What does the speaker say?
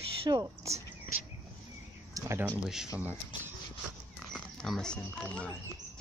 Short. I don't wish for much. I'm a simple man.